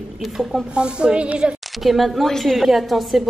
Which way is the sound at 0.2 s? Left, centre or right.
Centre.